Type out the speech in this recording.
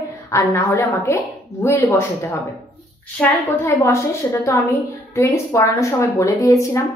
আর না হলে আমাকে উইল বসাতে হবে। শ্যাল কোথায় বসে সেটা তো আমি টেন্স পড়ানোর সময় বলে দিয়েছিলাম।